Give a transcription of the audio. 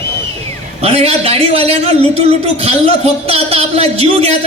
आणि ह्या दाढीवाल्यानं लुटू लुटू खाल्लं, फक्त आता आपला जीव घ्यायचा.